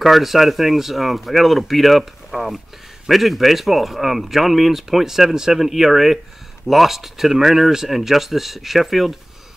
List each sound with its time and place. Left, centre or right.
0.0 s speech: centre